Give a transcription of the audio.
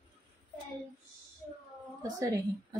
Asa rin.